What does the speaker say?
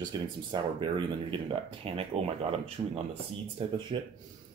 Just getting some sour berry, and then you're getting that tannic, oh my god, I'm chewing on the seeds type of shit.